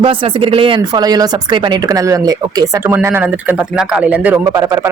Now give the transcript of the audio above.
Pass ரசிகர்களே and follow yellow subscribe பண்ணிட்டு இருக்க நல்லவங்களே. ஓகே, சற்று முன்னே நடந்துட்டு இருக்குன்னு பார்த்தீங்கன்னா, காலையிலேருந்து ரொம்ப பரபரப்பாக.